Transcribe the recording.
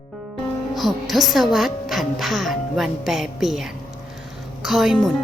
6 ทศวรรษผันผ่านวันแปรเปลี่ยน คอยหมุน